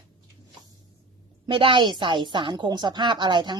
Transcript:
ไม่ได้ใส่สารคงสภาพอะไรทั้ง